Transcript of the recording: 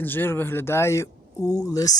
Інжир виглядає у лист.